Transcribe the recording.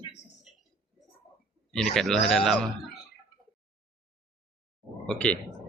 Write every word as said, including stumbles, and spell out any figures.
Ni dekat dalam dalam. Okey.